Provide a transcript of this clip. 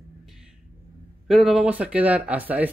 Pero nos vamos a quedar hasta